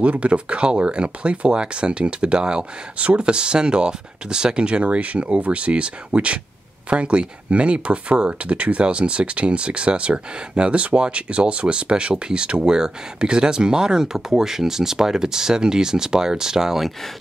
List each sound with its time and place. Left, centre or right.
0.0 s speech: right; by 16.8 s centre